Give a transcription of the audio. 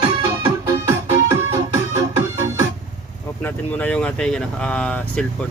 Off natin muna yung ating cellphone.